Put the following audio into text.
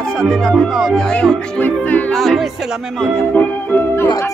Della memoria è oggi. Ah, questa è la memoria. Grazie.